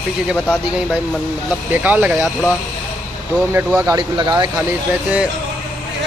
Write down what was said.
चीज़ें बता दी गई भाई, मतलब बेकार लगा यार थोड़ा। 2 मिनट हुआ गाड़ी को लगाए खाली, इसमें से।